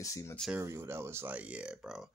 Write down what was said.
Material that was like, yeah, bro.